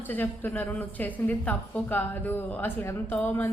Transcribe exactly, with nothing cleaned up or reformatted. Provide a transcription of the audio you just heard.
చెప్తున్నారు, నువ్వు చేసింది తప్పు కాదు, అసలు ఎంతో మంది.